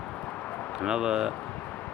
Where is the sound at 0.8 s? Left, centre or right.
Centre.